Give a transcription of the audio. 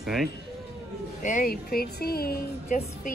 Hey? Very pretty. Just for